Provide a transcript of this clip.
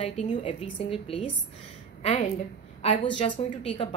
Highlighting you every single place. And I was just going to take a